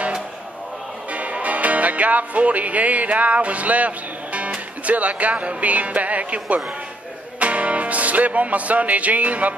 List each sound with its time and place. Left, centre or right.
1.1 s music: right
4.8 s speech: right